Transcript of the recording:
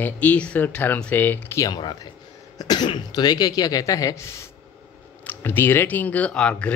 इस टर्म से क्या मुराद है। तो देखिए क्या कहता है, the rating और।